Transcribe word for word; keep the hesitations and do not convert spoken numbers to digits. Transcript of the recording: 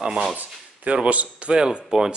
Amounts. There was twelve point.